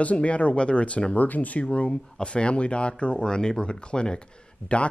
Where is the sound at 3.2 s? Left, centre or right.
Left.